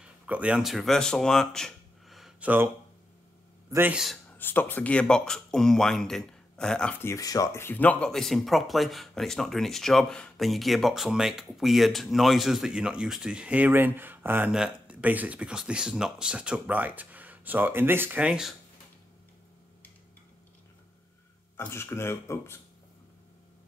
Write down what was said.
I've got the anti-reversal latch. So this stops the gearbox unwinding after you've shot. If you've not got this in properly and it's not doing its job, then your gearbox will make weird noises that you're not used to hearing, and basically it's because this is not set up right. So in this case, I'm just going to, oops.